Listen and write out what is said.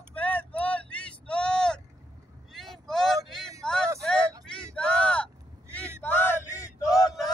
Παιδολίστων, η μόνη μας ελπίδα, η πάλι το.